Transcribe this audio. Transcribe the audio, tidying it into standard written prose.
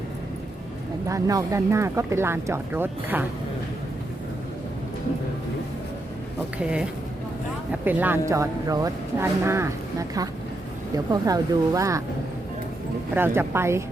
ด้านนอกด้านหน้าก็เป็นลานจอดรถค่ะ โอเค เป็นลานจอดรถด้านหน้านะคะ เดี๋ยวพวกเราดูว่า เราจะไป